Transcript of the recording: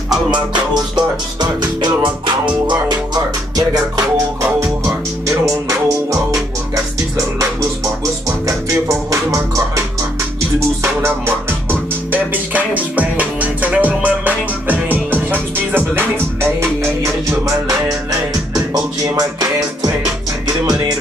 All of my clothes starch, and on my chrome heart. Yeah, I got a cold heart. They don't want no one. Got sticks, let them up, we'll spark. Got 3 or 4 hoes in my car. Use the boots on when I march. Bad bitch came from Spain, turn her on my main thing. Shopping sprees up a Lennox, ayy, yeah, it's my lane. OG in my gas tank, getting money in the